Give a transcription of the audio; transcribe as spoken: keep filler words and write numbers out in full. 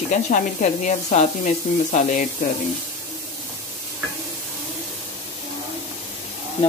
Chicken शामिल कर दिया। अब साथ ही मैं इसमें मसाले ऐड कर रही हूँ।